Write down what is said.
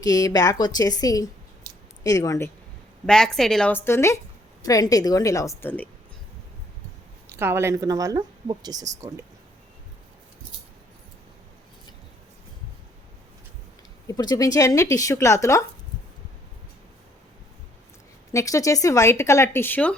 Back వచ్చేసి ఇదిగోండి, back side ఇలా వస్తుంది, ఫ్రంట్ ఇదిగోండి ఇలా వస్తుంది. కావాలనుకున్న వాళ్ళు బుక్ చేసేసుకోండి. ఇప్పుడు చూపించే అన్ని టిష్యూ క్లాత్లో. నెక్స్ట్ వచ్చేసి white colour tissue.